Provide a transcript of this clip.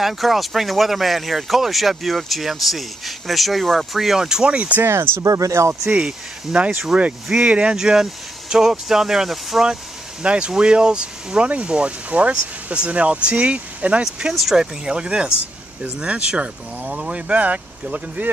I'm Carl Spring, the weatherman here at Koehler Chevy Buick GMC. I'm going to show you our pre-owned 2010 Suburban LT. Nice rig, V8 engine, tow hooks down there in the front, nice wheels, running boards, of course. This is an LT, and nice pinstriping here. Look at this. Isn't that sharp all the way back? Good looking vehicle.